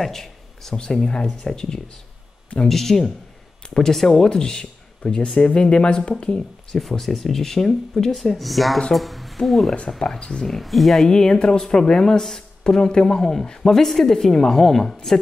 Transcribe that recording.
São 100 mil reais em 7 dias. É um destino. Podia ser outro destino. Podia ser vender mais um pouquinho. Se fosse esse o destino, podia ser. E a pessoa pula essa partezinha. E aí entra os problemas por não ter uma Roma. Uma vez que você define uma Roma, você